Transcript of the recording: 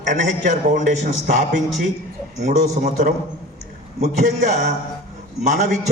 NHR foundation స్థాపించి మూడో సంవత్సరం. ముఖ్యంగా మన విద్య.